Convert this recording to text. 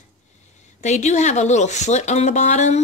They do have a little foot on the bottom.